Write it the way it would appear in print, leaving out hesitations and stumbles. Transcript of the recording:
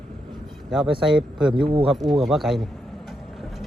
เดี๋ยวเอาไปใส่เพิ่มอยู่อูครับอูกับว่าไก่นี่